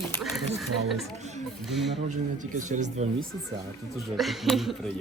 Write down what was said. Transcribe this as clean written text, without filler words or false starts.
Розклалось. День народження тільки через 2 місяці, а тут уже такі приємні.